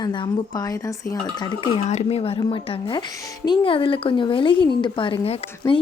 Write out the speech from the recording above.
அந்த அம்பு பாய தான் செய்யும். அதை தடுக்க யாருமே வர மாட்டாங்க. நீங்கள் அதில் கொஞ்சம் விலகி நின்று பாருங்கள்.